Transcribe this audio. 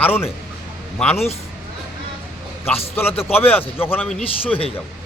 কারণে মানুষ গাছতলাতে কবে আসে? যখন আমি নিঃস্ব হয়ে যাব।